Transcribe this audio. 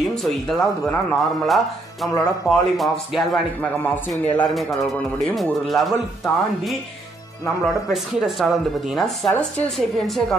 So இதெல்லாம் வந்து பார்த்தீங்கன்னா நார்மலாக நம்மளோட பாலிமார்ப்ஸ், கேல்வானிக் மெகமார்ப்ஸ் இவங்க எல்லாருமே கண்ட்ரோல் பண்ண முடியும். ஒரு லெவல் தாண்டி நம்மளோட பெஸ்கிடஸ்டால் வந்து பார்த்தீங்கன்னா செலஸ்டியல் சேப்பியன்ஸே.